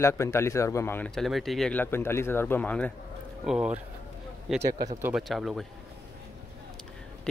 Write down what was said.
1,45,000 रुपये मांग रहे हैं। चले भाई ठीक है, 1,45,000 रुपये मांग रहे हैं। और ये चेक कर सकते हो बच्चा आप लोग भाई।